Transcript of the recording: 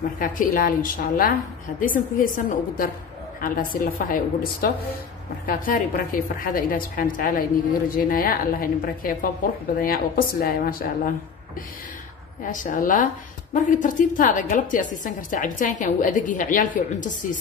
Marka ka ilaali insha Allah. Haddaysan ku haysanna ugu dar, maxaa la dhahaa, si lafaha ay ugu dhisto. Marka qaari baraka iyo farxada Ilaah subxaana watacaala inigaga rajeynaya. Allah ini barakeeya. Koob qurux badan yaa oo qoslaya, maasha Allah, maasha Allah. Marka tartiibtaada galabtii aa siisan kartaa. Cabitaankan wuu adag yahay, ciyaalkii oo cunto.